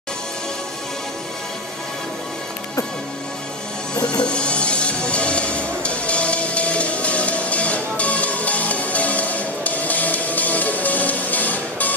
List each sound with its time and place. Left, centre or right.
3.9 s music: left